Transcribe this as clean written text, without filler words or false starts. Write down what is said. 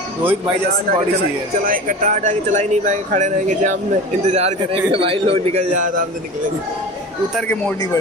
रोहित भाई जैसी बॉडी चाहिए। चलाए कटा हटा के चला ही नहीं पाएंगे, खड़े रहेंगे जाम में, इंतजार करेंगे भाई लोग निकल जाए, आराम से निकलेंगे। उतर के मोड़नी पड़ेगी।